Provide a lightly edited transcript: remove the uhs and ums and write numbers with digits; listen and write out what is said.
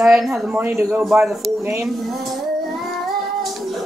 I didn't have the money to go buy the full game.